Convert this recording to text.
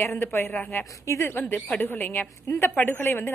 இறந்து போயிடுறாங்க. இது வந்து படுகொலைங்க. இந்த படுகொலை வந்து